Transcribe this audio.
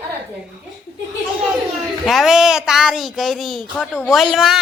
હવે તારી કરી, ખોટું બોલમાં.